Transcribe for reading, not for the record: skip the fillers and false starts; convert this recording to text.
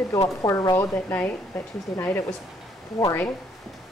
Go up Porter Road that night, that Tuesday night. It was pouring.